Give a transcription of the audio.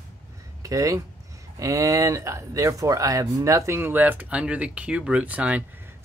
Okay, and therefore I have nothing left under the cube root sign.